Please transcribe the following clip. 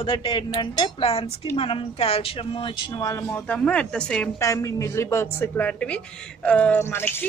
That ఏంటంటే ప్లాంట్స్కి మనం calcium ఇచ్చిన వాళ్ళం అవుతాము. At the same time ఈ మిల్లీ బగ్స్ ఇట్లాంటివి మనకి.